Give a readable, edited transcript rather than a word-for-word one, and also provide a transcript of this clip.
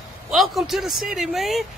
Welcome to the city, man.